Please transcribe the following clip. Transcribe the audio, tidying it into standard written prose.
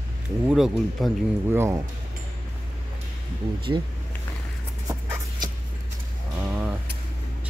우울하고 입판 중이고요. 뭐지? 아.